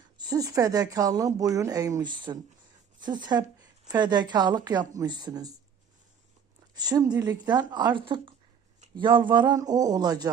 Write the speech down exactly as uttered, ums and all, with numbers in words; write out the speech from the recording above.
Siz fedakarlığın boyun eğmişsin. Siz hep fedakarlık yapmışsınız. Şimdilikten artık yalvaran o olacak.